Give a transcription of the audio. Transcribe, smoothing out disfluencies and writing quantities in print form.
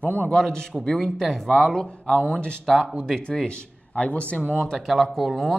Vamos agora descobrir o intervalo aonde está o D3. Aí você monta aquela coluna.